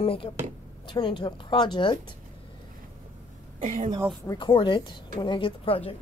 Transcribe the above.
Make up, turn into a project, and I'll record it when I get the project.